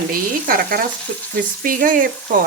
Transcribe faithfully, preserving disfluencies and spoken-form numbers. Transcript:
కరకర క్రిస్పీగా వేపుకోవాలి.